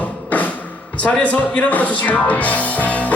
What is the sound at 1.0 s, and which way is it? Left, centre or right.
Speech, left.